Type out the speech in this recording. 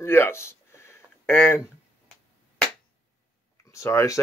Yes. And sorry to say.